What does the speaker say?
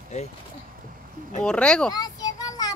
Borrego.